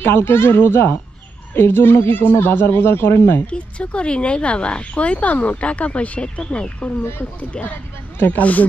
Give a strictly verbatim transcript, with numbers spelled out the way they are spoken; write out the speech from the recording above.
কালকে যে রোজা, এর জন্য কি কোনো বাজার বাজার করেন নাই? কিচ্ছু করি নাই বাবা, কই পামু, টাকা পয়সা তো নাই, কর্ম করতে গিয়া। তাই কালকে।